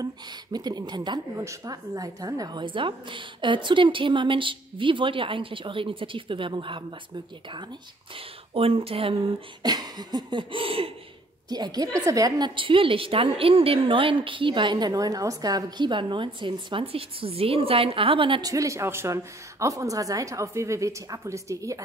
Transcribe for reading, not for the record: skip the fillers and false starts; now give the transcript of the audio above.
Mit den Intendanten und Spartenleitern der Häuser zu dem Thema, Mensch, wie wollt ihr eigentlich eure Initiativbewerbung haben, was mögt ihr gar nicht? Und die Ergebnisse werden natürlich dann in dem neuen Kiba, in der neuen Ausgabe Kiba 1920 zu sehen sein, aber natürlich auch schon auf unserer Seite auf www.theapolis.de.